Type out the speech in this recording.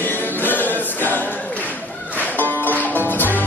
In the sky.